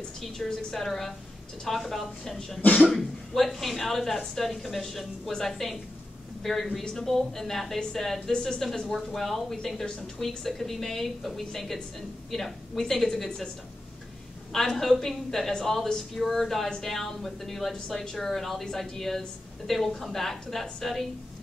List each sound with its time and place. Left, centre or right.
0.5 s speech: centre
0.7 s a woman's voice: centre
6.8 s speech: centre
8.3 s speech: centre
9.1 s a woman's voice: centre
14.5 s a woman's voice: centre